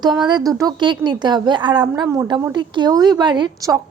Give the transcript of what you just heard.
তো আমাদের দুটো কেক নিতে হবে, আর আমরা মোটামুটি কেউই বাড়ির।